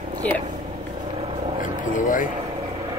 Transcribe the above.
Yeah. And pull away.